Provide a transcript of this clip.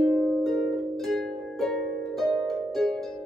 (no speech)